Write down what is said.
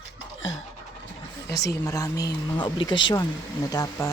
Kasi maraming mga obligasyon na dapat.